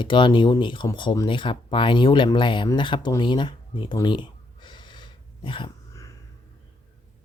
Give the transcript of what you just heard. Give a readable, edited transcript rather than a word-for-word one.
ก็นิ้วนี่คมๆนะครับ ปลายนิ้วแหลมๆนะครับ ตรงนี้นะ นี่ตรงนี้ นะครับ